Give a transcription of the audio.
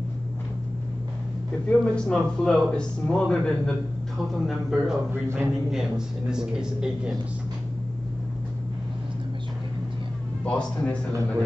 If your maximum flow is smaller than the total number of remaining games, in this case 8 games, Those numbers are given to you. Boston is eliminated.